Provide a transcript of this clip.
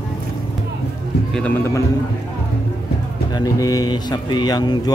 Oke teman-teman, dan ini sapi yang jual.